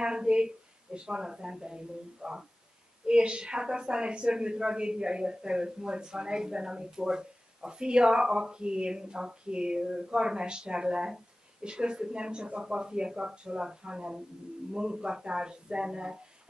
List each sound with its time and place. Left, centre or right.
0.0 s a woman's voice: centre